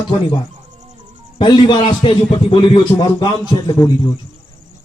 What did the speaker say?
મહત્વની વાત, પહેલી વાર આ સ્ટેજ ઉપરથી બોલી રહ્યો છું, મારું ગામ છે એટલે બોલી રહ્યો છું.